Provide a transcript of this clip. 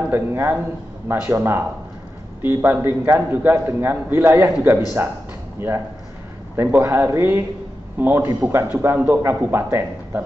Dengan nasional, dibandingkan juga dengan wilayah juga bisa, ya. Tempo hari mau dibuka juga untuk kabupaten.